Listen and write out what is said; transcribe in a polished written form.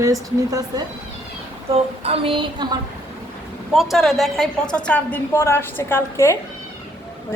Rest নিতেছে। তো আমি আমার পচারে দেখাই, পচা 4 দিন পর আসছে কালকে।